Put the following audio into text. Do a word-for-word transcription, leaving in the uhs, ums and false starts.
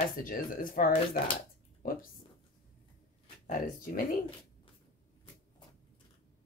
Messages as far as that. Whoops. That is too many.